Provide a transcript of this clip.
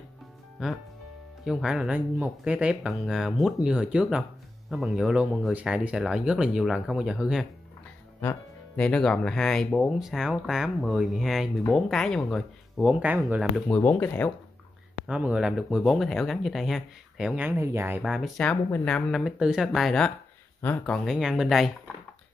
Đó, chứ không phải là nó một cái tép bằng mút như hồi trước đâu, nó bằng nhựa luôn, mọi người xài đi xài lại rất là nhiều lần không bao giờ hư ha. Đó, đây nó gồm là 2, 4, 6, 8, 10, 12, 14 cái nha mọi người. 14 cái mọi người làm được 14 cái thẻo. Đó, mọi người làm được 14 cái thẻo gắn trên đây ha. Thẻo ngắn thẻo dài 3m6, 4m5, 5m4, 6m3 đó. Đó, còn cái ngăn bên đây.